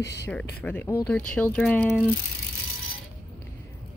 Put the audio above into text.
Shirts for the older children.